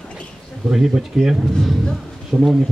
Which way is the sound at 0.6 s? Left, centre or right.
Centre.